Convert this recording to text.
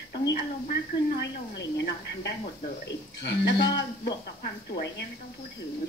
ตรงนี้อารมณ์มากขึ้นน้อยลงอะไรเงี้ยน้องทำได้หมดเลย ครับ แล้วก็บวกกับความสวยเนี่ยไม่ต้องพูดถึง